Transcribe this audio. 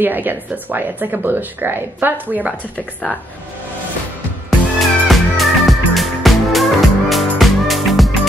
Against this white. It's like a bluish gray, but we are about to fix that.